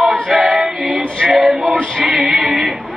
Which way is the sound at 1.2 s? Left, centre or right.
Centre.